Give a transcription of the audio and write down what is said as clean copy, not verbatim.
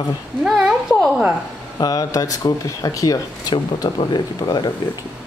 Não, porra. Ah, tá, desculpe. Aqui, ó. Deixa eu botar pra ver aqui, pra galera ver aqui.